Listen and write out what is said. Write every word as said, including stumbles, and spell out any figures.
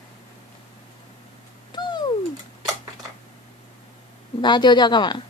你把它丢掉干嘛？